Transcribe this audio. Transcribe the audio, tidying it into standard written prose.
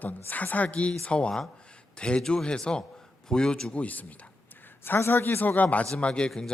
사사기서와 대조해서 보여주고 있습니다. 사사기서가 마지막에 굉장히